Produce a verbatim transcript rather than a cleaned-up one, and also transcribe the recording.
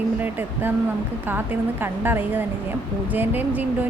ടീമിലായിട്ട് എത്തുകയെന്ന് നമുക്ക് കാത്തിരുന്ന് കണ്ടറിയുക തന്നെ ചെയ്യാം. പൂജേന്റെയും ജിൻഡോ.